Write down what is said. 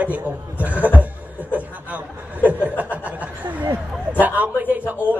จิอม ชะอำ ชะอำไม่ใช่ชะอม